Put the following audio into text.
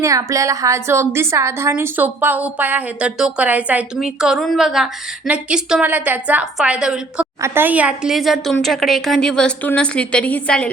आपल्याला हा जो अगदी साधा आणि सोपा उपाय आहे तर तो करायचा आहे. तुम्ही करून बघा, नक्कीच तुम्हाला त्याचा फायदा होईल. आता यातली जर तुमच्याकडे एखादी वस्तू नसली तरीही चालेल.